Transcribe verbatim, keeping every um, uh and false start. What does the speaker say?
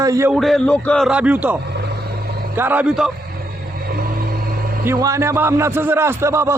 एवढे लोक राबिवतो का राबिवतो? ही वाण्या बामणाचं जर असतं बाबा.